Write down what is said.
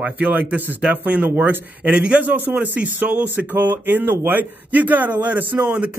I feel like this is definitely in the works. And if you guys also want to see Solo Sikoa in the white, you gotta let us know in the